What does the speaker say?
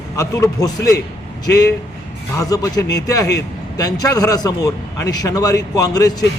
अतुल भोसले जे भाजपचे नेते आहेत त्यांच्या घरासमोर आणि शनिवारी काँग्रेसचे.